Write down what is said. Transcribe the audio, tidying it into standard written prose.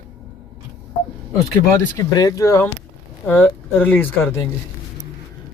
उसके बाद इसकी ब्रेक जो है हम रिलीज़ कर देंगे।